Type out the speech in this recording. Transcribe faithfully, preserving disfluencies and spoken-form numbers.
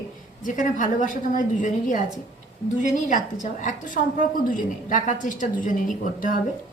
যেখানে ভালোবাসা তোমাদের দুজনেরই আছে, দুজনেই রাখতে চাও। এক তো সম্পর্ক দুজনে রাখার চেষ্টা দুজনেরই করতে হবে।